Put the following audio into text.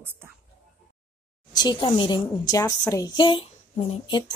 Gusta. Chicas, miren, ya fregué. Miren, esta.